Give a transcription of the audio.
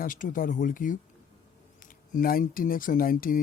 -2 তার whole cube, 19x ও 19।